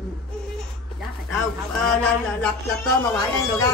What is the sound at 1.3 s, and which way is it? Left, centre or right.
A woman's voice, centre.